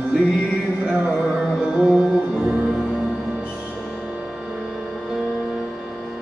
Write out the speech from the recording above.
Leave our old worlds.